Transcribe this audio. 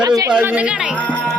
రూపాయి.